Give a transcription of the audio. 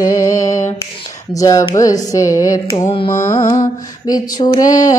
जब से तुम बिछुड़े।